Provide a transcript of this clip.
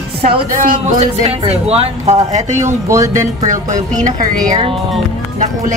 South Sea Golden Pearl. One. Oh, ito yung Golden Pearl po, yung pinaka-rare na kulay.